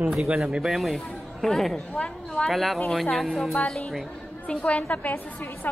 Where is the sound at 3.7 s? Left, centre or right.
Centre; by 5.7 s left.